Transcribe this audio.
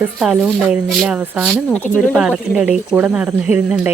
സ്ഥലവും ഉണ്ടായിരുന്നില്ല. അവസാനം നോക്കുമ്പോൾ ഒരു പാടത്തിന്റെ ഇടയിൽ കൂടെ നടന്നു വരുന്നുണ്ടായിരുന്നു.